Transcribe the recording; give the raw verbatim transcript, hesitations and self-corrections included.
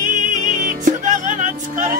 Çıdagana çıkar.